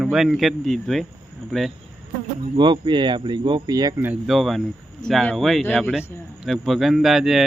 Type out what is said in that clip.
બંધ કરી દીધું. આપણે ગોપી, આપણી ગોપી એકને જ દોવાનું ચા હોય છે. આપણે લગભગ અંદાજે.